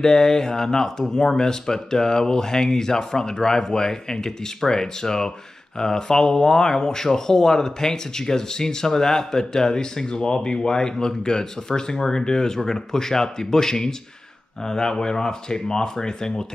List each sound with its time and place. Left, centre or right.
0.0 s speech: centre